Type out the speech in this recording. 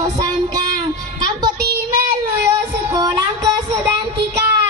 Sankang, kampoti melu yo sekolang ke sedan kika.